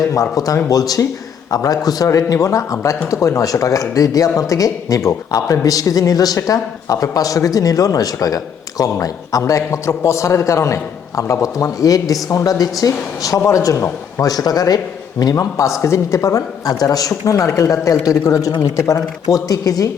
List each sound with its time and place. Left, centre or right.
0.1 s a man's voice: left